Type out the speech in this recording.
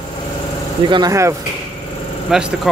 You're gonna have Master Car.